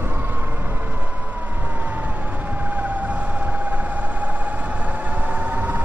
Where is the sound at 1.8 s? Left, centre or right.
Right.